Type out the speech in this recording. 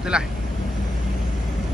Itulah.